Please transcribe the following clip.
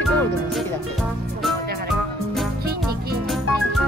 ゴールドも好きだけど。そうだから金に金に金に。